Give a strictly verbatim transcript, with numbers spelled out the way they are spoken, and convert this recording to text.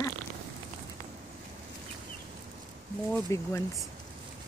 More big ones.